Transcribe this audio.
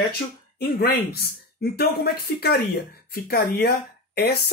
Ingrams. Então, como é que ficaria? Ficaria essa.